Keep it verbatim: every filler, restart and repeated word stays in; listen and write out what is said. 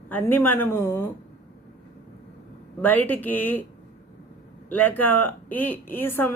అన్నీ మనము బయటికి లేక ఈ ఈ సమయం.